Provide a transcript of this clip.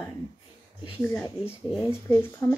If you like these videos, please comment.